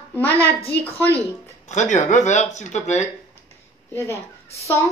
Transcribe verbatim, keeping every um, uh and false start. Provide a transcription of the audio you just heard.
Maladie chronique. Très bien. Le verbe, s'il te plaît. Le verbe. Sont.